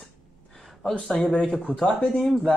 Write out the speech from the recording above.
دوستان یه break کوتاه بدیم و.